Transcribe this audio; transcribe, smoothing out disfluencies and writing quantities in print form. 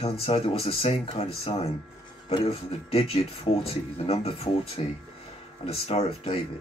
Hand side there was the same kind of sign, but it was the digit 40, the number 40, and a Star of David.